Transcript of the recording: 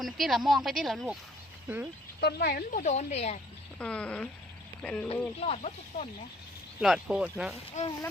ที่ละมองไปที่ละลูก หืม ต้นไม้มันบ่โดนแดด อืมมันมืด หลอดบ่ทุกต้นนะ หลอดโพดเนาะ เออแล้ว